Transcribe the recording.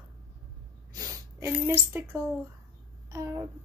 And mystical.